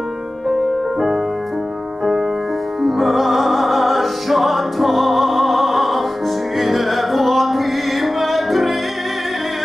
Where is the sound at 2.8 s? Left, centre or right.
Centre.